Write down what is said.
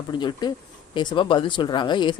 அப்படின்னு சொல்லிட்டு ஏசப்பா பதில் சொல்கிறாங்க.